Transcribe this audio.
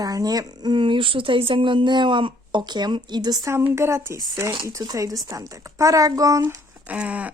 Już tutaj zaglądnęłam okiem i dostałam gratisy. I tutaj dostałam tak paragon.